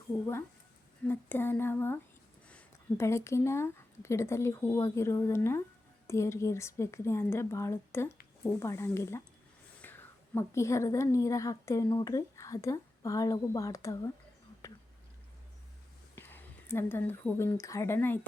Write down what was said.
ಹೂವು. ಮತ್ತು ನಾವು ಬೆಳಕಿನ ಗಿಡದಲ್ಲಿ ಹೂವಾಗಿರುವುದನ್ನು ದೇವ್ರಿಗೆ ಏರಿಸ್ಬೇಕ್ರಿ, ಅಂದ್ರೆ ಭಾಳ ಹೊತ್ತು ಹೂ ಬಾಡಂಗಿಲ್ಲ. ಮಗ್ಗಿ ಹರಿದು ನೀರಾಗ ಹಾಕ್ತೇವೆ ನೋಡಿರಿ, ಅದು ಭಾಳ ಲಘು ಬಾಡ್ತಾವೆ ನೋಡಿರಿ. ನಮ್ದೊಂದು ಹೂವಿನ ಗಾರ್ಡನ್ ಐತಿ.